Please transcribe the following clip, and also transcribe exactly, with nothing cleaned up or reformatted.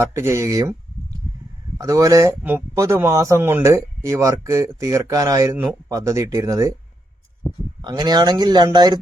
ചെയ്യുകയും അതുപോലെ മുപ്പത് മാസം കൊണ്ട് ഈ വർക്ക് തീർക്കാനായിരുന്നു പദ്ധതി ഇട്ടിരുന്നത്. അങ്ങനെയാണെങ്കിൽ രണ്ടായിരത്തി.